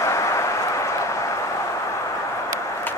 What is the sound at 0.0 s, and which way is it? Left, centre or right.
Vehicle, left.